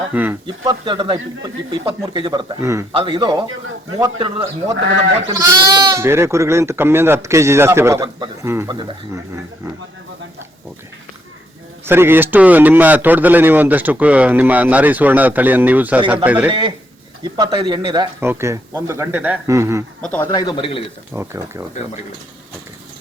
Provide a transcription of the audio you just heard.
22ರಿಂದ 23 KG ಬರುತ್ತೆ. ಆದ್ರೆ ಇದು 32ರಿಂದ 38 ಕೆಜಿ. ಬೇರೆ ಕುರಿಗಳಿಂತ ಕಮ್ಮಿ ಅಂದ್ರೆ 10 ಕೆಜಿ ಜಾಸ್ತಿ ಬರುತ್ತೆ. ಬಂದಿದೆ. ಓಕೆ ಸರ್, ಈಗ ಎಷ್ಟು ನಿಮ್ಮ ತೋಟದಲ್ಲೇ ನೀವು ಒಂದಷ್ಟು ನಿಮ್ಮ ನಾರಿ ಸುವರ್ಣ ತಳಿಯನ್ನು ನೀವು ಸಹ ಸಾಕ್ತಾ ಇದ್ರಿ? ನಮ್ಮಲ್ಲಿ 25 ಹೆಣ್ಣಿದೆ, ಒಂದು ಗಂಡಿದೆ ಹ್ಮ್ ಹ್ಮ್ ಮತ್ತು 15 ಮರಿಗಳಿದೆ sir. Okay okay okay ಮರಿಗಳಿದೆ. Okay.